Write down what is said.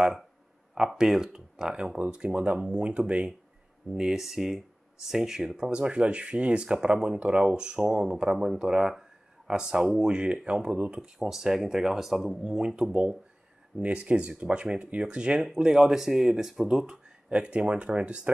Aperto, tá? É um produto que manda muito bem nesse sentido. Para fazer uma atividade física, para monitorar o sono, para monitorar a saúde, é um produto que consegue entregar um resultado muito bom nesse quesito, batimento e oxigênio. O legal desse produto é que tem monitoramento de estresse.